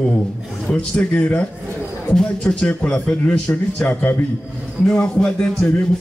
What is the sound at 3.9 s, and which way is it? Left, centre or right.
Speech, left.